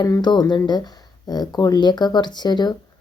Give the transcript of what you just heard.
തോന്നുന്നുണ്ട്. കൊള്ളിയൊക്കെ കുറച്ചൊരു.